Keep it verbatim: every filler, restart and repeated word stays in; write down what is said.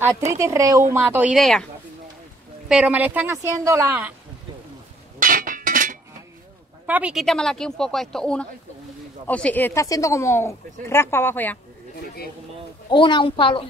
Artritis reumatoidea. Pero me le están haciendo la... Papi, quítamela aquí un poco esto. Una. O si está haciendo como raspa abajo ya. Una, un palo.